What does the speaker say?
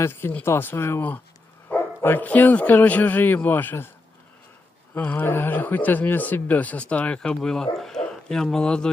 Кента своего. А Кент, короче, уже ебашит. Ага, я говорю, хуй ты от меня съебешься, старая кобыла. Я молодой.